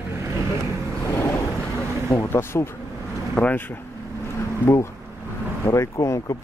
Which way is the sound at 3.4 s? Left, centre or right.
Left.